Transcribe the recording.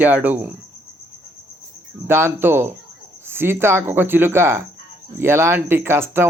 దాంతో సీతాకోక చిలుక ఎలాంటి కష్టం.